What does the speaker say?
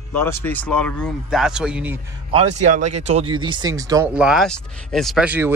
A lot of space, a lot of room. That's what you need. Honestly, like I told you, these things don't last, and especially with